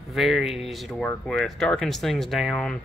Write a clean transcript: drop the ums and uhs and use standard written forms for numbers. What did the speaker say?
Very easy to work with. Darkens things down.